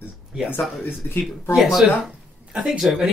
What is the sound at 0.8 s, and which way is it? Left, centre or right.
Speech, left.